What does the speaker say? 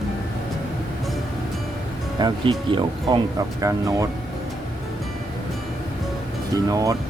แอปที่เกี่ยวข้องกับการโน้ต คีโน้ต